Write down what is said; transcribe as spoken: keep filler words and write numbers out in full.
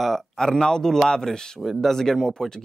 Uh, Arnaldo Lavres. It doesn't get more Portuguese.